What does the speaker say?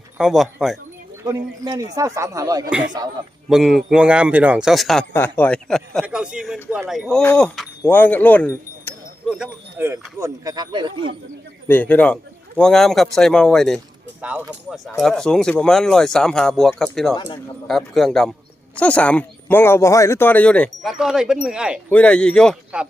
เอาบ่ห้อย ตัวนี้แม่นี่23,500ครับแม่สาวครับ มึงงัวงามพี่น้อง23,500 แต่เก่า40,000กว่าอะไร โอ้หัวโล้น รุ่นทั้งเออรุ่นคักๆเลยล่ะ นี่พี่น้องงัวงามครับใส่เมาไว้นี่ สาวครับงัวสาว ครับสูงสิประมาณ135บวกครับพี่น้อง ประมาณนั้นครับ ครับเครื่องดำ23มองเอาบ่ห้อยหรือต่อได้อยู่นี่ ก็ต่อได้เบิ้ลมือไอ้ คุยได้อีกอยู่ ครับ